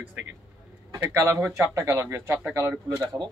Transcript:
থেকে এটা কালার হবে চারটা কালার, চারটা কালার খুলে দেখাবো।